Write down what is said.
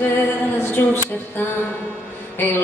De um sertão. Em